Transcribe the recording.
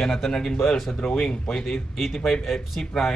Natun nga ginbuul sa drawing, 0.85 FC prime.